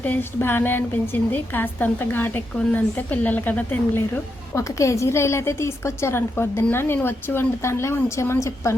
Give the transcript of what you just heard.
Taste బాగానే అనిపించింది. కాస్తంత ఘాటు ఎక్కువ ఉందంతే, పిల్లలు కదా తినలేరు. 1 కేజీ రొయ్యలు అయితే తీసుకొచ్చారంట పొద్దున్న. నేను వచ్చి వండుతానులే ఉంచేమని చెప్పాను.